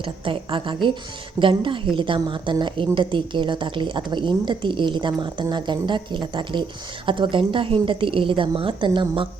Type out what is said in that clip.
ಇರುತ್ತೆ. ಹಾಗಾಗಿ ಗಂಡ ಹೇಳಿದ ಮಾತನ್ನು ಹೆಂಡತಿ ಕೇಳೋದಾಗಲಿ, ಅಥವಾ ಹೆಂಡತಿ ಹೇಳಿದ ಮಾತನ್ನು ಗಂಡ ಕೇಳೋದಾಗಲಿ, ಅಥವಾ ಗಂಡ ಹೆಂಡತಿ ಹೇಳಿದ ಮಾತನ್ನು ಮಕ್ಕಳು.